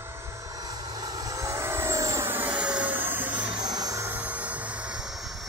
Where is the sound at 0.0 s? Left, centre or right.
Right.